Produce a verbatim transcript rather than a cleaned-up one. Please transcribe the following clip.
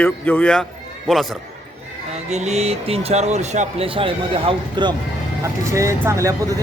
घेऊया. बोला सर. गेली तीन चार वर्ष आपल्या शाळेमध्ये हा उपक्रम अतिशय चांगल्या पद्धतीने.